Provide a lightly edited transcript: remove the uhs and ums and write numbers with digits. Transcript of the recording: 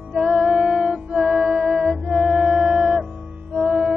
The, pa, the, pa.